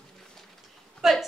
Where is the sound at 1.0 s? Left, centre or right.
Centre.